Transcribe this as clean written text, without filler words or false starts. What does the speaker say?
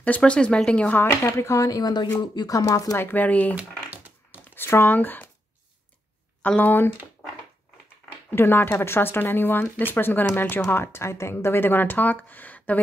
This person is melting your heart, Capricorn, even though you come off like very strong, alone, do not have a trust on anyone. This person is going to melt your heart, I think. The way they're going to talk, the way